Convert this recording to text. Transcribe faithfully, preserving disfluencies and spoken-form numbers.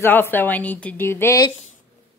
Also, I need to do this.